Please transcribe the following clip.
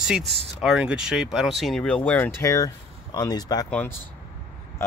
Seats are in good shape. I don't see any real wear and tear on these back ones.